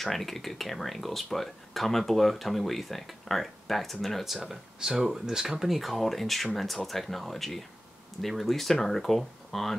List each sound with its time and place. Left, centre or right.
0.0 s speech: centre
4.5 s speech: centre